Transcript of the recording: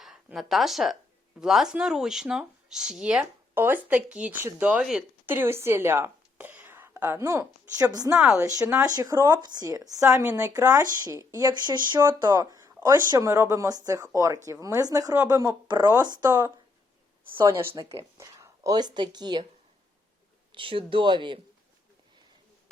Наташа власноручно ш'є ось такі чудові трюселя. Ну, щоб знали, що наші хлопці самі найкращі, і якщо що, то ось що ми робимо з цих орків. Ми з них робимо просто соняшники. Ось такі чудові.